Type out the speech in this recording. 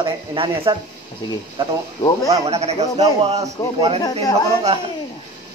Inani sad. Sige. Katong wala ka nagawas-gawas, quarantine ba kuno ka.